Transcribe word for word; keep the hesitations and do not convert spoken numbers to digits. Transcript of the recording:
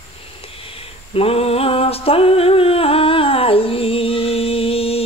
马赛。